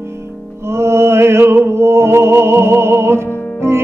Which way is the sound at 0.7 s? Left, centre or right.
Right.